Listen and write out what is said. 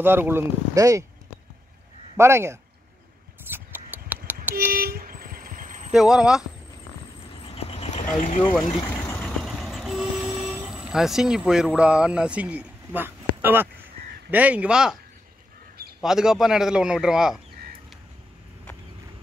கொழுந்து. டேய் வாடாங்க, டேய் ஓரம் வா. ஐயோ வண்டி நசுங்கி போயிருக்கூடா, நசுங்கி. வா வா, டேய் இங்கே வா, பாதுகாப்பான இடத்துல ஒன்று விட்டுறேன் வா.